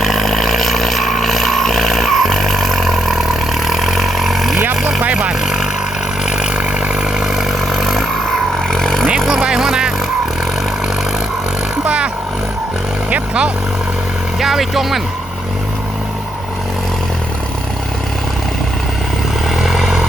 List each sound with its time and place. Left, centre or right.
0.0 s a sound: centre
4.7 s vehicle: centre
6.3 s vehicle: centre
7.3 s vehicle: centre
9.3 s music: centre
13.1 s vehicle: right
14.3 s speech: centre
19.5 s vehicle: centre